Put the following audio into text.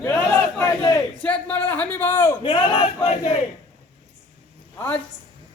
मिळालाच पाहिजे. शेतमालाला हमी भाव मिळालाच पाहिजे. आज.